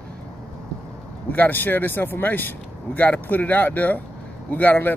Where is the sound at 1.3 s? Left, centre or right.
Left.